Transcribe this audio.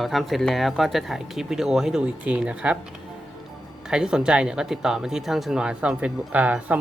ทำเสร็จแล้วก็จะถ่ายคลิปวิดีโอให้ดูอีกทีนะครับ ใครที่สนใจเนี่ยก็ติดต่อมาที่ช่างชันวาซ่อมเฟซบุ๊กซ่อม